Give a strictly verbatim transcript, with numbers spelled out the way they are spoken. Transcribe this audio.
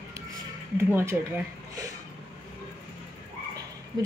धुआं चढ़ रहा है।